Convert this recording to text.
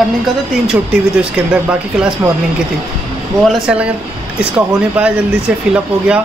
Morning का था, 3 छुट्टी भी थी उसके अंदर, बाकी क्लास मॉर्निंग की थी। वो वाला सेलेक्ट इसका हो नहीं पाया, जल्दी से फिलअप हो गया।